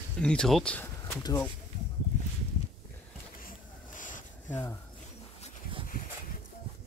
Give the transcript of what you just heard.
Niet rot. Moet wel. Ja.